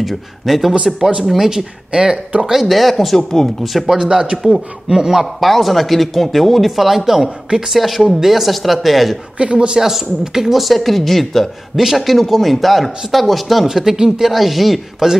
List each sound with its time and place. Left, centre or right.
0.0 s speech: centre
1.2 s a man's voice: centre
1.9 s a man's voice: right
2.5 s speech: centre
4.1 s a man's voice: right
5.2 s speech: centre
6.7 s a man's voice: centre
9.4 s a man's voice: right
9.8 s speech: centre
11.7 s a man's voice: centre
12.2 s speech: centre
13.7 s a man's voice: centre